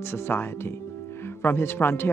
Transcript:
Society. From his Frontera.